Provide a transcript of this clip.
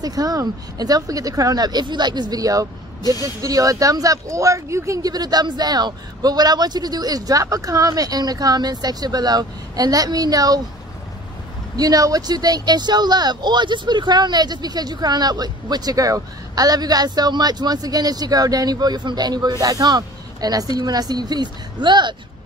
To come. And don't forget to crown up. If you like this video, give this video a thumbs up, or you can give it a thumbs down. But what I want you to do is drop a comment in the comment section below and let me know, you know, what you think, and show love, or just put a crown there just because you crown up with your girl. I love you guys so much. Once again, it's your girl, Danny Royal from DannyRoyal.com. And I see you when I see you. Peace. Look.